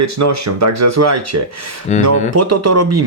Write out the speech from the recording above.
Wiecznością. Także słuchajcie, no po to to robimy.